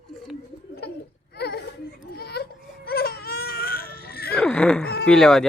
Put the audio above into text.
પી લેવા દે.